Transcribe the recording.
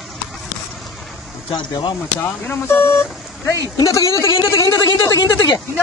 ಮಚ್ಚ, ದೆವ್ವ ಮಚ್ಚ. ಏನೋ ಮಚ್ಚ ಅದು? ಹಿಂದೆ ತೆಗಿ, ಹಿಂದೆ ತೆಗಿ, ಹಿಂದೆ ತೆಗಿ, ಹಿಂದೆ ತೆಗಿ, ಹಿಂದೆ ತೆಗಿ, ಹಿಂದೆ ತೆಗಿ.